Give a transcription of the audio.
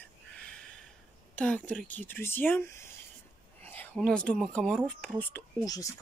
Так, дорогие друзья, у нас дома комаров просто ужас.